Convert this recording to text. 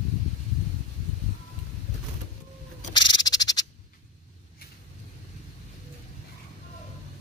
(no speech)